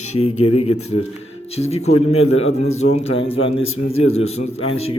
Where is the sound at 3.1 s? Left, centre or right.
Left.